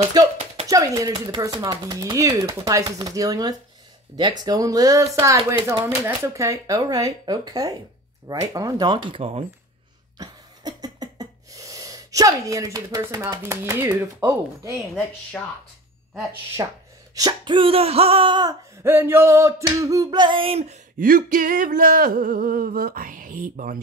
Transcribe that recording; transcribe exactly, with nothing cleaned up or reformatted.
Let's go. Show me the energy the person my beautiful Pisces is dealing with. The deck's going a little sideways on me. That's okay. All right. Okay. Right on Donkey Kong. Show me the energy of the person my beautiful. Oh, damn, that shot. That shot. Shot through the heart, and you're to blame. You give love. I hate Bon